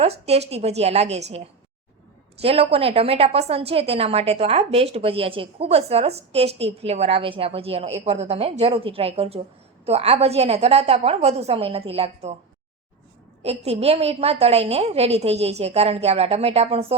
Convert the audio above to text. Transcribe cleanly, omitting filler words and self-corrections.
Tasty ભજીયા લાગે છે. જે લોકોને ટમેટા પસંદ છે તેના માટે તો આ બેસ્ટ ભજીયા છે. ખૂબ જ સરસ ટેસ્ટી ફ્લેવર આવે છે આ ભજીયાનો. એકવાર તો તમે જરૂરથી ટ્રાય કરજો. તો આ ભજીયાને તળાતા પણ વધુ સમય નથી લાગતો. 1થી 2 મિનિટમાં તળાઈને રેડી થઈ જાય છે, કારણ કે આપણા ટમેટા પણ.